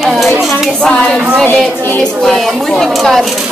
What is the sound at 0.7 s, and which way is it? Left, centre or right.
Speech, centre.